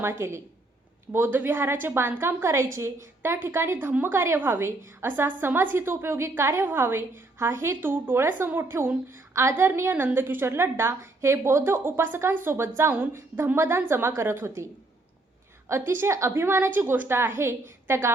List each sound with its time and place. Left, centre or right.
0.0 s a woman's voice: right
15.9 s a woman's voice: right